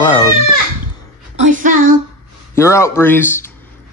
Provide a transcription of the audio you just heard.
Loud. I fell. You're out, Breeze.